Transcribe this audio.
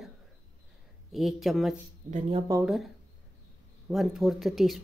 1 चम्मच धनिया powder, 1/4 teaspoon.